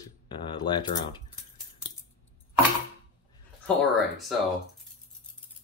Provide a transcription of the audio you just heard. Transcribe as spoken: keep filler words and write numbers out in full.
uh, latch around. All right, so.